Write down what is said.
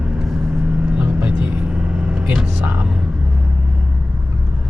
แล้วก็ไปที่ N3